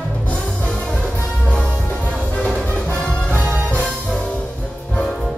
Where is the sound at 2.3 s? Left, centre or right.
Centre.